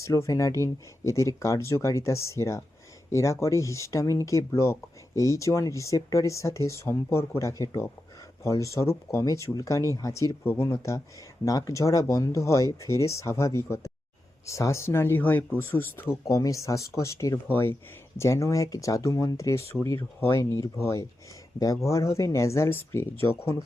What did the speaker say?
Fexofenadine এদের কার্যকারিতা সেরা। এরা করে হিস্টামিনকে ব্লক, H1 রিসেপ্টরের সাথে সম্পর্ক রাখে টক। ফলস্বরূপ কমে চুলকানি, হাঁচির প্রবণতা, নাক ঝরা বন্ধ হয়, ফেরে স্বাভাবিকতা। শ্বাসনালী হয় প্রশস্ত, কমে শ্বাসকষ্টের ভয়, যেন এক জাদুমন্ত্রে শরীর হয় নির্ভয়। ব্যবহার হবে ন্যাজাল স্প্রে যখন।